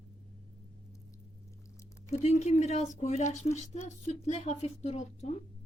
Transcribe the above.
Pudingim biraz koyulaşmıştı. Sütle hafif durulttum.